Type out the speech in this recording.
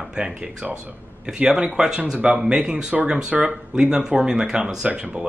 Pancakes also. If you have any questions about making sorghum syrup, leave them for me in the comments section below.